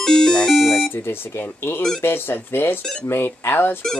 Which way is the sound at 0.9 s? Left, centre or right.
Left.